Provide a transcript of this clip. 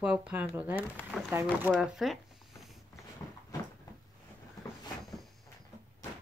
£12 on them, but they were worth it.